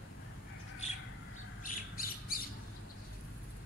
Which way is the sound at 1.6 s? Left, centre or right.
Left.